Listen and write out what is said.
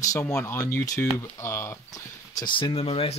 Someone on YouTube to send them a message.